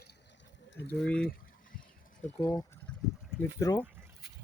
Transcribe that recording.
જોઈ શકો મિત્રો.